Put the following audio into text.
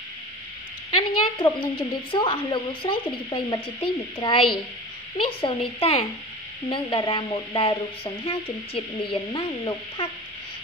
អនុញ្ញាតគ្រប់នឹងជម្រាបសួរអស់លោកលោកស្រីក៏ដូចជាប្រិយមិត្តជាទីមេត្រី។ មាសសូនីតានិងតារាម៉ូដែលរូបសង្ហាជនជាតិមីយ៉ាន់ម៉ាលោកផាក់